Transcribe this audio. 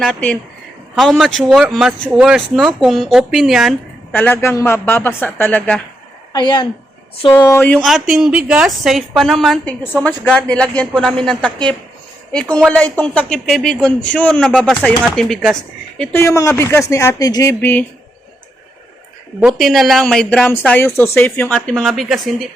Natin. How much worse, no? Kung open yan, talagang mababasa talaga. Ayan. So, yung ating bigas, safe pa naman. Thank you so much, God. Nilagyan po namin ng takip. Eh, kung wala itong takip, kaibigan, sure nababasa yung ating bigas. Ito yung mga bigas ni Ate JB. Buti na lang may drums tayo, so safe yung ating mga bigas. Hindi.